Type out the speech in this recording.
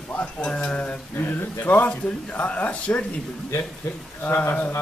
You didn't? Garth didn't. I certainly didn't. Yeah,